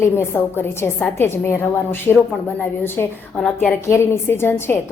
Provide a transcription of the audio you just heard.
મેં સર્વ કરી છે. સાથે જ મેં રવાનો શીરો પણ બનાવ્યો છે અને અત્યારે કેરીની સિઝન છે.